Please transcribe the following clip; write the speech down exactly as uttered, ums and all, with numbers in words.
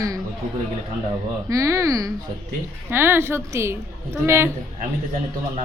ওই পুকুরে গেলে ঠান্ডা হবো? হুম। সত্যি? হ্যাঁ, সত্যি। তুমি আমি তো- আমি তো জানি তোমার।